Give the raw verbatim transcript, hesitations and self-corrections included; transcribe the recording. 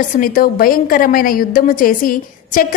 రాక్షసునితో భయంకరమైన యుద్ధము చేసి చక్ర.